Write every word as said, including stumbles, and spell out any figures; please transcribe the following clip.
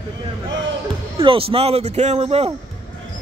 You gonna smile at the camera, bro?